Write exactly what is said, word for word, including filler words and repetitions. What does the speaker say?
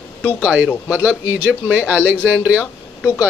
To Cairo, मतलब Egypt में Alexandria to.